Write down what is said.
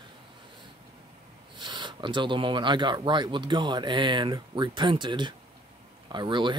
Until the moment I got right with God and repented. I really